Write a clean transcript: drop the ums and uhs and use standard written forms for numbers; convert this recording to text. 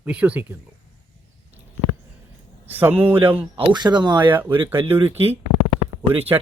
വിശ്വസിക്കുന്നു. സമൂലം ഔഷധമായ ഒരു കല്ലുരുക്കി ഒരു.